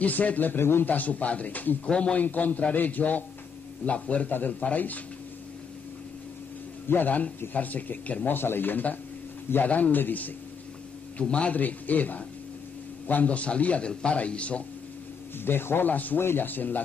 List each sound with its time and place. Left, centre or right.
0.0 s a man's voice: left
0.8 s a man's voice: left
1.9 s a man's voice: centre
2.1 s a man's voice: left
6.9 s a man's voice: left
8.4 s a man's voice: left
11.1 s a man's voice: left
11.5 s a man's voice: left
15.4 s a man's voice: left
15.9 s a man's voice: left
16.2 s a man's voice: left